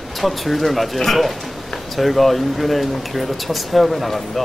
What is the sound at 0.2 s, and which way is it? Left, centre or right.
Speech, centre.